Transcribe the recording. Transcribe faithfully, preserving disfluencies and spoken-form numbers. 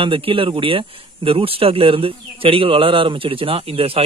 அந்த கீழே இருக்கக்கூடிய இந்த ரூட் ஸ்டாக்ல இருந்து செடிகள் வளர ஆரம்பிச்சிடுச்சுன்னா இந்த